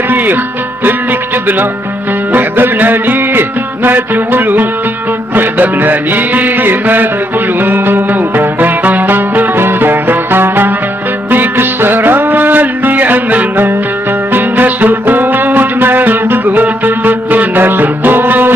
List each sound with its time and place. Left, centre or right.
0.1 s speech: right
0.8 s music: right